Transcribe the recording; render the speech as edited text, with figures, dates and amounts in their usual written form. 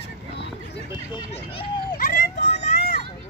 बच्चों की है ना।